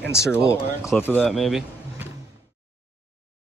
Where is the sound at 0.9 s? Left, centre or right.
Centre.